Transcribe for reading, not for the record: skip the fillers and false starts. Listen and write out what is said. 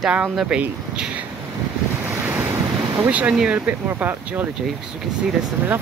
Down the beach. I wish I knew a bit more about geology, because you can see there's some lovely